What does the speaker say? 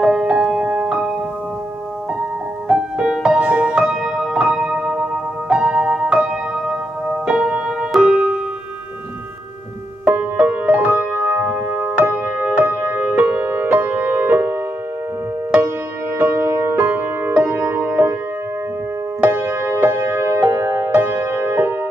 (no speech)